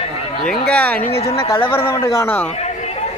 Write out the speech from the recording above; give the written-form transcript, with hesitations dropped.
எங்க நீங்க சொன்ன கலவரம் மட்டும் காணோம்.